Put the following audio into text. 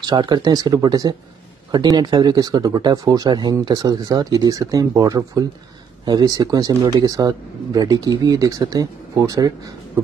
Start करते हैं इसके दुपट्टे से। खड्डी नेट फैब्रिक इसका दुपट्टा है, four side hanging tussle के साथ। ये देख सकते हैं border full heavy sequence embroidery के साथ रेडी की हुई है, देख सकते हैं फोर साइड।